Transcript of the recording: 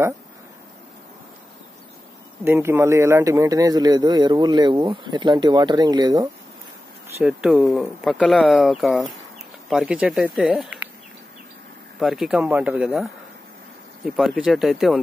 దీనికి మళ్ళీ ఎలాంటి మెయింటెనెన్స్ లేదు, ఎరువులు లేవు, ఎట్లాంటి వాటరింగ్ లేదు. చెట్టు పక్కల ఒక పరికి చెట్టు అయితే, పరికి కంప అంటారు కదా, ఈ పరికి చెట్టు అయితే ఉంది.